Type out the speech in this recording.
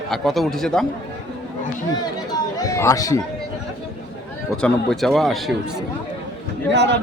আর কত উঠেছে দাম? 80। 95 চাওয়া, 80 উঠছে।